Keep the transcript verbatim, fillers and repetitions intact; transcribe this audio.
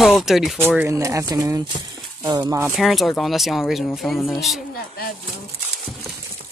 twelve thirty-four in the afternoon. Uh, my parents are gone. That's the only reason we're filming this. Isn't that bad though.